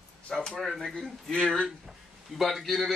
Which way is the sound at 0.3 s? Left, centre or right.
Centre.